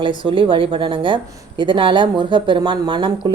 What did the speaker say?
சொல்லி வழிபடணுங்க. இதனால் முருகப்பெருமான் மனம்.